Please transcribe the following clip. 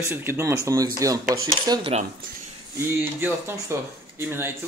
Я все-таки думаю, что мы их сделаем по 60 грамм. И дело в том, что именно эти